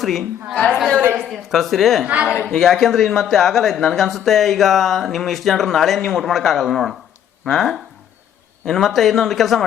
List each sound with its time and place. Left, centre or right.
0.0 s a woman's voice: centre
0.5 s a woman's voice: centre
1.3 s speech: centre
2.0 s a man's voice: right
2.5 s speech: centre